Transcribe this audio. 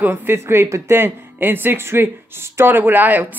In 5th grade, but then in 6th grade started with IoT.